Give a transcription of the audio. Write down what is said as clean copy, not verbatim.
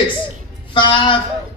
6, 5.